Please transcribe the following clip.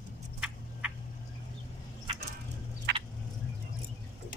(no speech)